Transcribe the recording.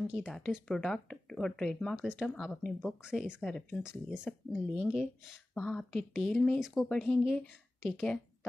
की, that is product और trademark system. आप अपनी बुक से इसका रेफरेंस लेंगे, वहाँ आप डिटेल में इसको पढ़ेंगे, ठीक है।